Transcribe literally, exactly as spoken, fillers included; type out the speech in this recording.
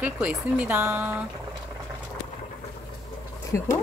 끓고 있습니다. 그리고.